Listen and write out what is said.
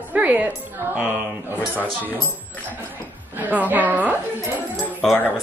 Period. A Versace. Uh-huh. Oh, I got